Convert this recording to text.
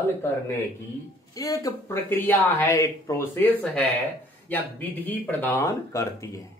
करने की एक प्रक्रिया है, एक प्रोसेस है या विधि प्रदान करती है।